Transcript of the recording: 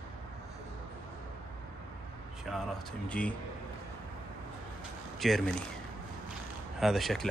شعارات MG Germany. هذا شكله.